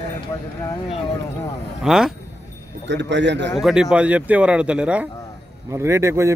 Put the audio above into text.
1.10 చెప్తే ఎవరు అడతలేరా? మరి రేట్ ఎక్కువ.